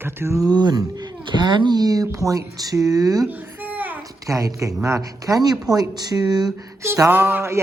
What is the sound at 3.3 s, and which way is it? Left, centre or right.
Babbling, right.